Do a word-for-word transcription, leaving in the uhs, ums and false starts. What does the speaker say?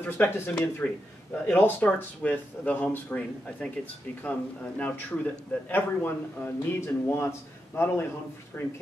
With respect to Symbian three, uh, it all starts with the home screen. I think it's become uh, now true that, that everyone uh, needs and wants not only a home screen